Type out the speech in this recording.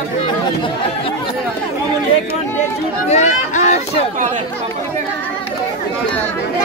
Take one, take two, action.